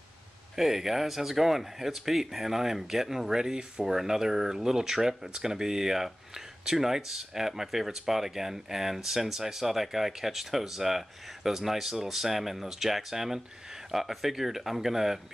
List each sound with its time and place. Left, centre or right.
0.6 s speech: centre